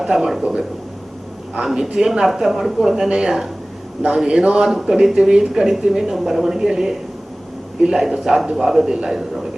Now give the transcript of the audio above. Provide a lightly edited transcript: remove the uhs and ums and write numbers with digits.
ಅರ್ಥ ಮಾಡ್ಕೋಬೇಕು. ಆ ಮಿತಿಯನ್ನು ಅರ್ಥ ಮಾಡ್ಕೊಳ್ದೇನೆ ನಾವೇನೋ ಅದು ಕಡಿತೀವಿ, ಇದು ಕಡಿತೀವಿ ನಮ್ಮ ಬರವಣಿಗೆಯಲ್ಲಿ, ಇಲ್ಲ, ಇದು ಸಾಧ್ಯವಾಗೋದಿಲ್ಲ ಇದರೊಳಗೆ.